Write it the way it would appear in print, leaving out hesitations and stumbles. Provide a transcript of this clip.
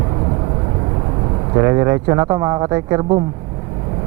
Dire-diretso na to mga ka-taker boom.